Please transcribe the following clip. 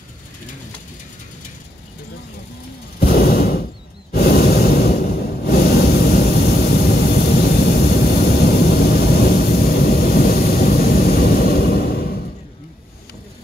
(no speech)